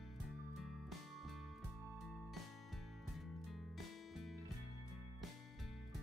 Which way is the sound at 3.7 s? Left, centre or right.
Centre.